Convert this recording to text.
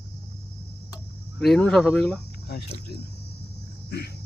রেনু সব এগুলো। হ্যাঁ, সব রেনু।